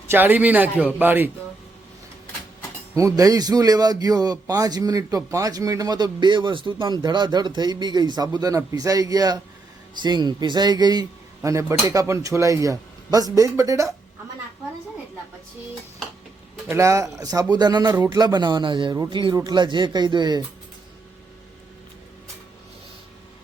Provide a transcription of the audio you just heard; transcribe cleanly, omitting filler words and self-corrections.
ચાળી બી નાખ્યો બાળી. હું દહીં શું લેવા ગયો, 5 મિનિટ તો 5 મિનિટમાં તો બે વસ્તુ તો આમ ધડાધડ થઈ બી ગઈ. સાબુદાના પીસાઈ ગયા, સિંગ પીસાઈ ગઈ અને બટેકા પણ છોલાઈ ગયા. બસ બે જ બટેટા. આમાં નાખવાના છે ને એટલા પછી. એટલે આ સાબુદાનાના રોટલા બનાવવાના છે, રોટલી રોટલા જે કહી દો એ.